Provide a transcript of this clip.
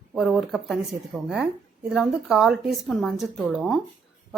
ஒரு கப் தண்ணி சேர்த்துக்கோங்க. இதில் வந்து 1/4 டீஸ்பூன் மஞ்சத்தூளும்.